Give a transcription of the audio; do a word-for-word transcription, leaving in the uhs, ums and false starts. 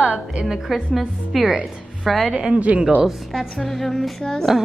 Up in the Christmas spirit, Fred and Jingles. That's what it only says?